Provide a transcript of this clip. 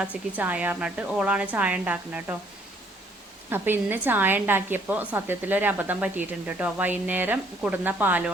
അച്ചയ്ക്ക് ചായ പറഞ്ഞിട്ട് ഓളാണ് ചായ ഉണ്ടാക്കുന്നത് കേട്ടോ. അപ്പോൾ ഇന്ന് ചായ ഉണ്ടാക്കിയപ്പോൾ സത്യത്തിലൊരു അബദ്ധം പറ്റിയിട്ടുണ്ട് കേട്ടോ. വൈകുന്നേരം കൊടുന്ന പാൽ.